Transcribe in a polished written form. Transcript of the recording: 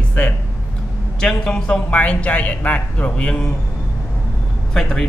Reset។ អញ្ចឹងខ្ញុំសូមបែងចែកឲ្យដាច់រវាង factory។